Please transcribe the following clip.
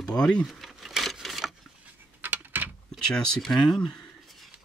Body, the chassis pan.